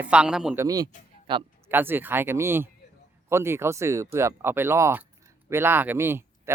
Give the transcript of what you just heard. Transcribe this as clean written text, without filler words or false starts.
ฝั่งทางพุ้นก็มีครับ การซื้อขายก็มี คนที่เขาซื้อเพื่อเอาไปรอเวลาก็มี แต่